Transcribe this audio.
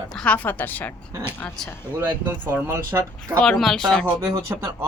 Half হাতার shirt. হ্যাঁ। আচ্ছা, এগুলো একদম formal shirt. Formal shirt হবে হচ্ছে আপনার।